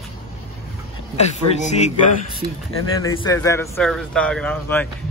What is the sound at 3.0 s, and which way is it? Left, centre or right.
A man's voice, centre.